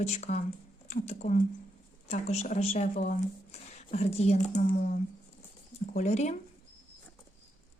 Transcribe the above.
У такому також рожево-градієнтному кольорі.